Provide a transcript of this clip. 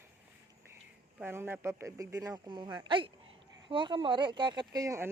Parang napapaibig din ako kumuha. Ay! Hawakan mo, are. Ikakat ko yung ano.